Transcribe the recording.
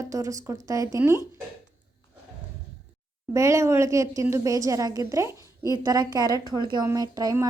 ತೋರಿಸ್ಕೊಡ್ತಾ ಇದ್ದೀನಿ. ಬೇಳೆ ಹೋಳಿಗೆ ತಿಂದು ಬೇಜಾರಾಗಿದ್ದರೆ ಈ ಥರ ಕ್ಯಾರೆಟ್ ಹೋಳಿಗೆ ಒಮ್ಮೆ ಟ್ರೈ ಮಾಡಿ.